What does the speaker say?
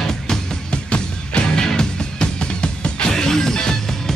(no speech)